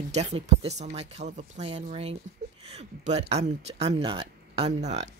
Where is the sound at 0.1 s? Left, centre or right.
Right.